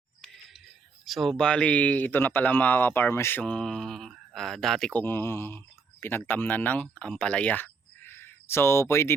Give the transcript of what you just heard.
So bali ito na pala mga ka-farmers yung dati kong pinagtamnan ng ampalaya. So pwede